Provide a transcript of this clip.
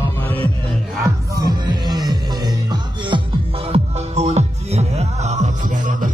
Ini. Asik. Ya, mantap sekali.